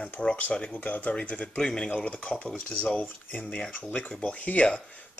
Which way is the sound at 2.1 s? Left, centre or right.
Left.